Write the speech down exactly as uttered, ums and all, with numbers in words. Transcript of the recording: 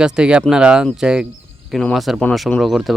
কাছ থেকে আপনারা যে কোনো মাছের পোনা সংগ্রহ করতে।